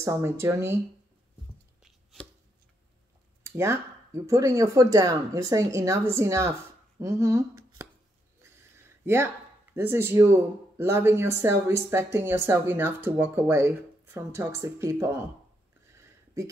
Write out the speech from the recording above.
Soulmate journey. Yeah, you're putting your foot down. You're saying enough is enough. Yeah, this is you loving yourself, respecting yourself enough to walk away from toxic people. Be